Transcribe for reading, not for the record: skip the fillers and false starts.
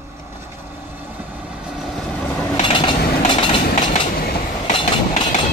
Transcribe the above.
(no speech)